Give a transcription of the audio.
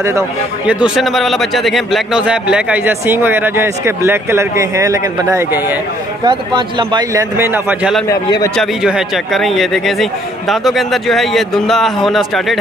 देता हूँ। ये दूसरे नंबर वाला बच्चा देखें, ब्लैक नोज है, ब्लैक आइज है, सींग वगैरह जो है इसके ब्लैक कलर के हैं लेकिन बनाए गए हैं। कद 5 लंबाई लेंथ में नफा झालर में। अब ये बच्चा भी जो है चेक करें, ये देखें सी दांतों के अंदर जो है ये दुंदा होना स्टार्टेड।